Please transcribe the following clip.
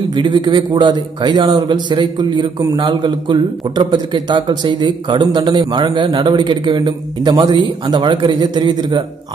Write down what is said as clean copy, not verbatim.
விடுவிக்கவே கூடாது. கைதானவர்கள் சிறைக்குள் இருக்கும் நாள்களுக்குள் குற்றப்பத்திரிகை தாக்கல் செய்து கடும் தண்டனை வழங்க நடவடிக்கை எடுக்க வேண்டும். இந்த மாதிரி அந்த வழக்கறிஞர் தெரிவித்திருக்கிறார்.